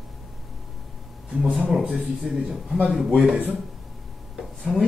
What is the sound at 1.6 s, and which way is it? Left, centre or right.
Speech, centre.